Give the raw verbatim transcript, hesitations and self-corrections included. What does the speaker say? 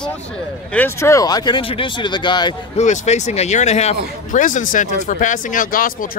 It is true. I can introduce you to the guy who is facing a year and a half prison sentence for passing out gospel.